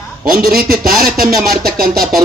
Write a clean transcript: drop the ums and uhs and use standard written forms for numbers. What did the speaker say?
ಒಂದು ರೀತಿ ತಾರತಮ್ಯ ಮಾಡ್ತಕ್ಕಂಥ.